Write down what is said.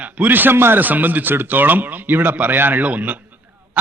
പുരുഷന്മാരെ സംബന്ധിച്ചിടത്തോളം ഇവിടെ പറയാനുള്ള ഒന്ന്.